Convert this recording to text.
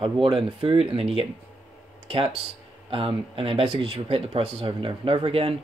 Water and the food, and then you get caps, and then basically just repeat the process over and over and over again.